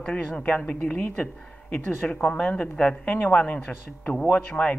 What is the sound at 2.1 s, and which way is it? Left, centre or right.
Speech, left.